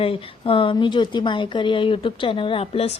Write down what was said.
मी ज्योती मायेकर या यूट्यूब चॅनलवर आपलं.